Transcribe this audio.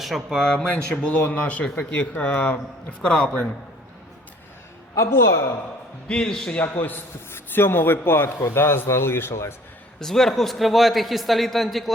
Щоб менше було наших таких вкраплень. Або більше якось в цьому випадку, да, залишилось. Зверху вскриваєте хістоліт.